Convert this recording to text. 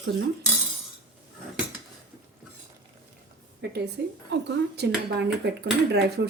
పెట్టేసి ఒక చిన్న బాండి పెట్టుకుని డ్రై ఫ్రూట్స్.